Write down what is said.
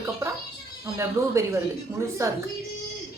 அதுக்கப்புறம் அந்த ப்ளூபெர்ரி வருது, முழுசாக இருக்குது.